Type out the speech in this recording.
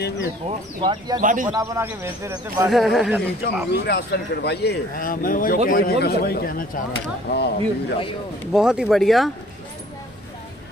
बना बना के भेजते रहते। मयूर आसन करवाइए। हाँ, मैं वही कहना चाह रहा था। हाँ, बहुत ही बढ़िया।